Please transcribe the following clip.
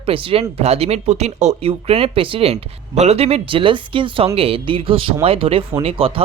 President Vladimir Putin ও ইউক্রেনের president Volodymyr জেলেন্সকির সঙ্গে দীর্ঘ সময় ধরে ফোনে কথা।